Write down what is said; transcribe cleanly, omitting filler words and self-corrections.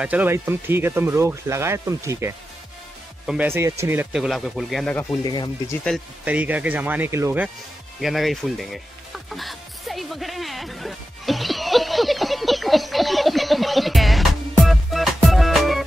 चलो भाई तुम ठीक है, तुम रोक लगाए, तुम ठीक है, तुम वैसे ही अच्छे नहीं लगते गुलाब के फूल, गेंदा का फूल देंगे हम, डिजिटल तरीका के ज़माने के लोग हैं, गेंदा का ही फूल देंगे। सही पकड़े हैं।